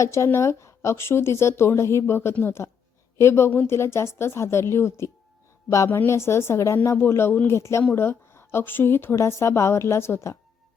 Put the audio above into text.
अचानक अक्षू तिचं तोंडही बघत नव्हता. हे बघून तिला जास्तच हादरली होती. बाबांनी असं सगळ्यांना बोलावून घेतल्यामुळं अक्षूही थोडासा बावरलाच होता.